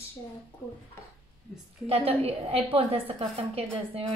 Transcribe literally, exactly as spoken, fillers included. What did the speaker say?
Tehát pont ezt akartam kérdezni, hogy.